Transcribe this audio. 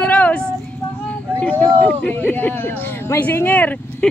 Rose. May singer.